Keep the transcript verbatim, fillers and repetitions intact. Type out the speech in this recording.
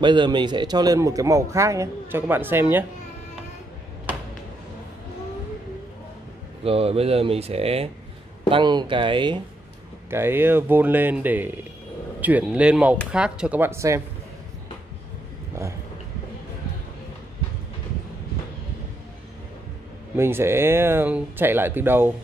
Bây giờ mình sẽ cho lên một cái màu khác nhé, cho các bạn xem nhé. Rồi bây giờ mình sẽ tăng cái cái vôn lên để chuyển lên màu khác cho các bạn xem. À. Mình sẽ chạy lại từ đầu.